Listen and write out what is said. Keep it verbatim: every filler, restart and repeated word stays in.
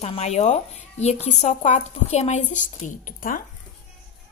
Tá maior, e aqui só quatro porque é mais estreito, tá?